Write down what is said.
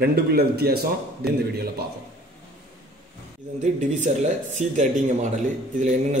ரெண்டுக்குள்ள வித்தியாசம் இந்த வீடியோவில் பார்ப்போம். இது வந்து டிவிசரில் C30 model. இதில் என்னென்ன